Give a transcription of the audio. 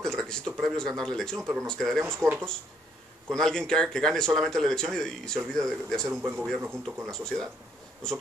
Que el requisito previo es ganar la elección, pero nos quedaríamos cortos con alguien que gane solamente la elección y se olvide de hacer un buen gobierno junto con la sociedad. Nosotros